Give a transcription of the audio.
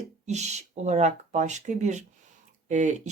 İş olarak başka bir